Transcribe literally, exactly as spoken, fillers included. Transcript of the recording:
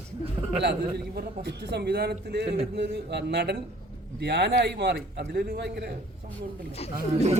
അല്ല, അത് ശരിക്കും പറഞ്ഞാൽ ഫസ്റ്റ് സംവിധാനത്തിൽ വരുന്നൊരു ആ, നടൻ ധ്യാനായി മാറി, അതിലൊരു ഭയങ്കര സംഭവം ഉണ്ടല്ലോ.